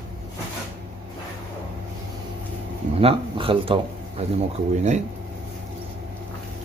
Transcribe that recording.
وهنا نخلطوا هاد المكونين.